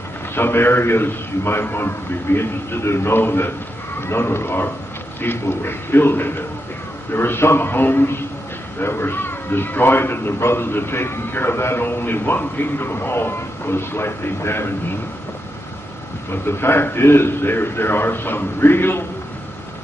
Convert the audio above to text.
Some areas you might want to be interested to know that none of our people were killed in it. There were some homes that were destroyed, and the brothers are taking care of that. Only one Kingdom Hall was slightly damaged. But the fact is, there are some real